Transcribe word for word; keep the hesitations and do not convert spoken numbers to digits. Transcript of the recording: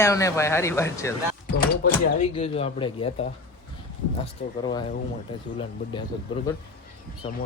આવને ભાઈ, સારી વાત છે. તો હું પછી આવી ગયો છું. આપણે ગયા હતા નાસ્તો કરવા એવું માટે, ઝુલાન બર્થડે હતો, બરોબર. સમોસા.